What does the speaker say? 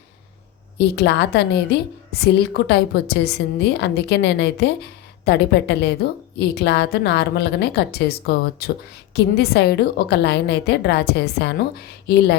ఈ క్లాత్ అనేది silk type వచ్చేసింది, అందుకే నేనైతే తడి పెట్టలేదు. ఈ క్లాత్ నార్మల్గానే కట్ చేసుకోవచ్చు. కింది సైడు ఒక లైన్ అయితే డ్రా చేశాను. ఈ లైన్.